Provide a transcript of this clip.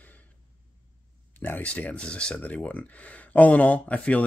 Now he stands, as I said that he wouldn't. All in all, I feel